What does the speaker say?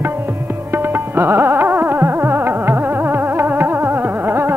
(no speech)